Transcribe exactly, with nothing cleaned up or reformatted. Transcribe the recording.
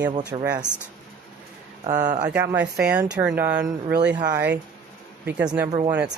Able to rest. Uh, I got my fan turned on really high because number one, it's